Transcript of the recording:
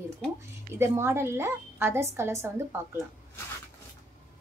இருக்கும். இந்த மாடலில் அதர்ஸ் கலர்ஸை வந்து பார்க்கலாம்.